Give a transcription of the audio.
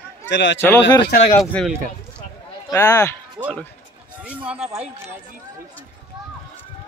चलो अच्छा, चलो फिर। अच्छा लगा आपसे मिलकर। नहीं माना भाई।